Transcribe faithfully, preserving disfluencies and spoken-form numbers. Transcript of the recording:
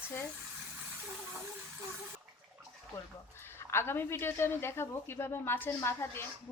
করব। আগামী ভিডিওতে আমি দেখাবো কিভাবে মাছের মাথা দিয়ে।